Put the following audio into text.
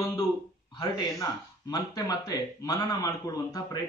ಒಂದು ಹರಟೆಯನ್ನ ಮತ್ತೆ ಮತ್ತೆ ಮನನ ಮಾಡಿಕೊಳ್ಳುವಂತ ಪ್ರಯತ್ನ.